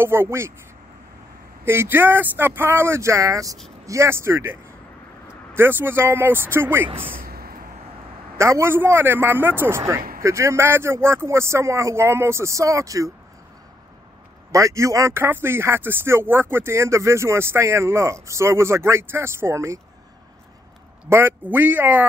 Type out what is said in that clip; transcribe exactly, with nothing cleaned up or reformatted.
Over a week. He just apologized yesterday. This was almost two weeks. That was one in my mental strength. Could you imagine working with someone who almost assaults you, but you uncomfortably have to still work with the individual and stay in love? So it was a great test for me. But we are.